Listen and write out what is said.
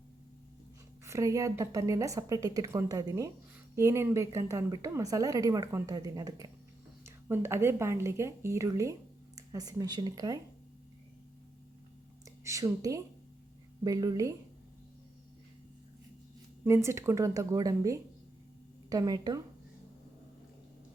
Fry ಆದ ಪನ್ನೀರನ್ನ separate ಎತ್ತಿಟ್ಕೊತಾ ಇದ್ದೀನಿ. ಏನೇನು ಬೇಕಂತ ಅಂದ್ಬಿಟ್ಟು ಮಸಾಲ ರೆಡಿ ಮಾಡ್ಕೊತಾ ಇದ್ದೀನಿ. ಅದಕ್ಕೆ ಒಂದು ಅದೇ ಬಾಣಲಿಗೆ ಈರುಳ್ಳಿ, ಹಸಿಮೆಣಸಿನ್ಕಾಯಿ, ಶುಂಠಿ, ಬೆಳ್ಳುಳ್ಳಿ, ನೆನೆಸಿಟ್ಕೊಂಡಿರೋಂಥ ಗೋಡಂಬಿ, ಟೊಮೆಟೊ.